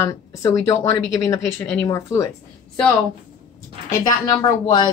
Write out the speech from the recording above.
So we don't want to be giving the patient any more fluids. So if that number was